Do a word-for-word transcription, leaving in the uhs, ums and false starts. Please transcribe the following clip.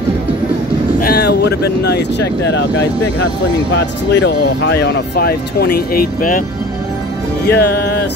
That would have been nice. Check that out, guys. Big Hot Flaming Pots, Toledo, Ohio, on a five twenty-eight bet. Yes.